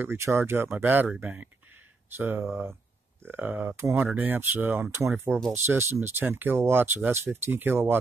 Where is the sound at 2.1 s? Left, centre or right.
Right.